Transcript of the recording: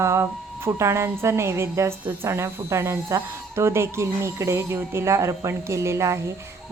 फुटाण्यांचा नैवेद्य असतो, चण्या फुटाण्यांचा, तो देखील मी इकडे ज्योतीला अर्पण केलेला आहे.